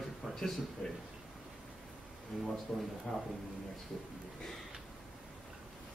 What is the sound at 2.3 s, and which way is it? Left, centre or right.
Speech, centre.